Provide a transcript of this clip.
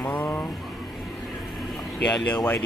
Piala.